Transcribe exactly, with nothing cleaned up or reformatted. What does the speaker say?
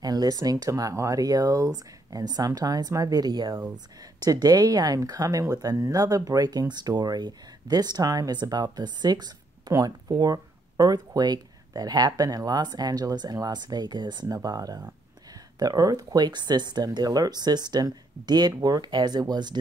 And listening to my audios and sometimes my videos. Today I'm coming with another breaking story. This time is about the six point four earthquake that happened in Los Angeles and Las Vegas, Nevada. The earthquake system, the alert system, did work as it was